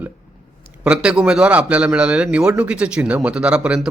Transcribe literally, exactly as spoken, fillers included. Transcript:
प्रत्येक उमेदवार आपल्याला मिळालेलं निवडणुकीचं चिन्ह मतदारापर्यंत.